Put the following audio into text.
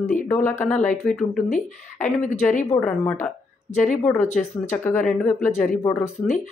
డోలా కన్నా light weight ఉంటుంది. And మీకు జరీ బోర్డర్ అనమాట. జరీ బోర్డర్ వచ్చేస్తుంది చక్కగా, రెండు వైపులా జరీ బోర్డర్ వస్తుంది.